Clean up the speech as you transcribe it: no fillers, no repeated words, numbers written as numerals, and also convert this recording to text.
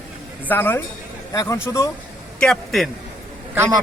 জানোই, এখন শুধু ক্যাপ্টেন কামা।